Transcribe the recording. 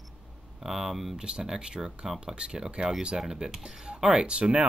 Just an extra complex kit. Okay, I'll use that in a bit. All right, so now